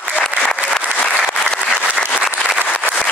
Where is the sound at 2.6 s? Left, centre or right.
Left.